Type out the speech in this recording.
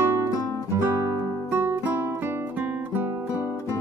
(no speech)